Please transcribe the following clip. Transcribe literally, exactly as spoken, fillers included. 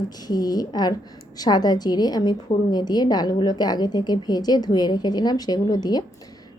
ঘি আর সাদা জিরে আমি ফোড়নে দিয়ে ডালগুলোকে আগে থেকে ভেজে ধুয়ে রেখেছিলাম, সেগুলো দিয়ে।